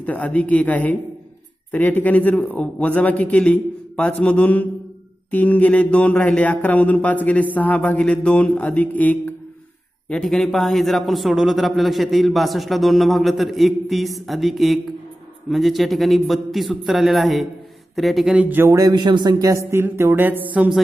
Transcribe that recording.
इथं अधिक 1 आहे. तर या ठिकाणी जर वजाबाकी केली, 5मधून 3 गेले 2 राहिले, 11मधून 5 गेले 6 भागिले 2 अधिक 1. या ठिकाणी पहा, हे जर आपण सोडवलं तर आपल्या लक्षात येईल 62ला 2 न भागलं तर 31 अधिक 1 म्हणजेच या ठिकाणी 32 उत्तर आलेलं आहे. तर या ठिकाणी जेवढ्या विषम संख्या असतील तेवढ्याच समसंख्या.